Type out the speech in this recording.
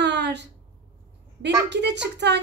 Benimki de çıktı.